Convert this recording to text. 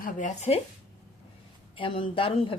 ভাবে আছে, এমন দারুণভাবে।